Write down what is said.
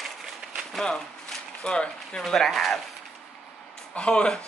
No. Sorry. Can't relate. But I have. Oh,